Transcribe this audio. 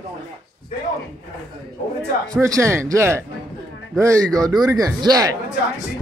Stay on it. Over the top. Switch hand, jack. There you go. Do it again. Jack. Over the top. See?